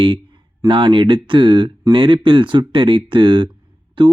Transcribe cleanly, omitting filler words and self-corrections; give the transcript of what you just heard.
நான் எடுத்து நெருப்பில் சுட்டெரித்து.